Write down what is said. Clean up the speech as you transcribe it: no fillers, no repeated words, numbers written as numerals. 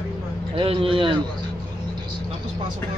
Ayun, yun, yun. Tapos pasok.